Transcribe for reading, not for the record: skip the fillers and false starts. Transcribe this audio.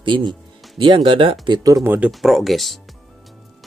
Ini. Dia nggak ada fitur mode pro guys.